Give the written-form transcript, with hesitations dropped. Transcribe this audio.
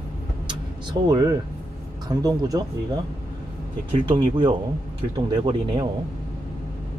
서울 강동구죠. 여기가 길동이고요. 길동 내거리네요.